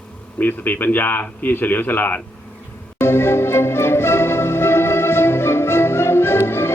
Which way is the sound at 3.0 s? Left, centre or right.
Left.